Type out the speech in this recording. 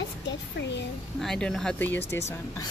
It's good for you. I don't know how to use this one.